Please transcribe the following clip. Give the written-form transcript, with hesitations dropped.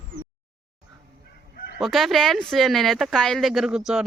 Okay friends, నేనైతే కాయల దగ్గర కూర్చోను.